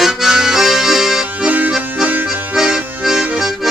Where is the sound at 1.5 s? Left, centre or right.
Right.